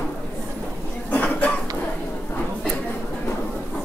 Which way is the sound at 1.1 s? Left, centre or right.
Left.